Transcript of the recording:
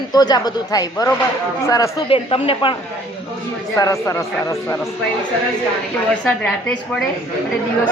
તો જ આ બધું થાય, બરોબર? સરસ. શું બેન, તમને પણ સરસ સરસ સરસ સરસ. સરસ કે વરસાદ રાતે જ પડે અને દિવસ.